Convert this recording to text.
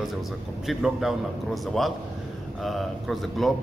There was a complete lockdown across the world, across the globe.